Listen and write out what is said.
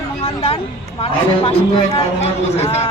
মহান দান, মানুষের পাশে থাকার।